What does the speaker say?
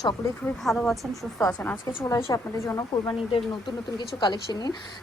সকলেই খুবই ভালো আছেন, সুস্থ আছেন। আজকে চলে আসি আপনাদের জন্য কুরবানি ঈদের নতুন নতুন কিছু কালেকশন নিয়ে।